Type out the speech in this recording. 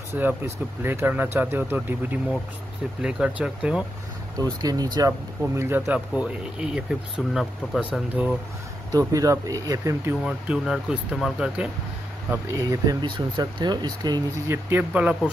से आप इसको प्ले करना चाहते हो तो DVD mode से प्ले कर सकते हो। तो उसके नीचे आपको मिल जाता है, आपको FM सुनना पसंद हो तो फिर आप FM tuner को इस्तेमाल करके आप FM भी सुन सकते हो। इसके नीचे ये टेप वाला।